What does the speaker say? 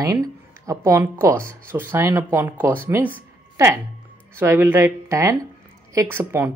Sine upon cos. So sine upon cos means tan. So I will write tan x upon.